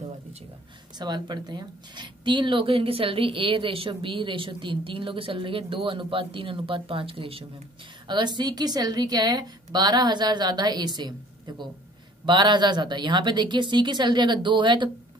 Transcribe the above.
दबा दीजिएगा। सवाल पढ़ते हैं। तीन लोग हैं जिनकी salary A ratio B ratio 3, तीन लोगों की सैलरी है 2:3:5 के रेशियो में। अगर सी की सैलरी क्या है 12,000 ज्यादा है ए से, देखो 12,000 ज्यादा है। यहाँ पे देखिए सी की सैलरी अगर 2 है तो